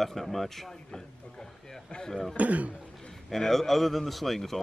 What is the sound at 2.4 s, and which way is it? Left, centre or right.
Speech, right.